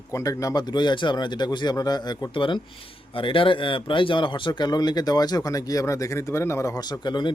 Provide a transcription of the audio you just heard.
Contact number দুটোই আছে, আপনারা যেটা খুশি আপনারা করতে পারেন। আর এটার প্রাইস আমরা হোয়াটসঅ্যাপ ক্যাটালগ লিঙ্কে দেওয়া আছে, ওখানে গিয়ে আপনারা দেখে নিতে পারেন। আমরা WhatsApp catalogue link.